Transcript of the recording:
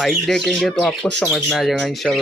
Height देखेंगे तो आपको समझ में आ जाएगा इंशाल्लाह।